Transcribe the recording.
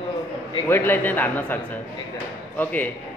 वेटलाई चाहिँ धान्न सक्छ। ओके।